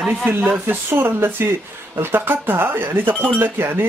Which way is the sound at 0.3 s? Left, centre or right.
Right.